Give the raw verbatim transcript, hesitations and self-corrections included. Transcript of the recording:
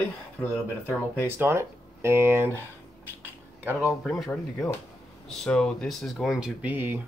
Put a little bit of thermal paste on it and got it all pretty much ready to go. So this is going to be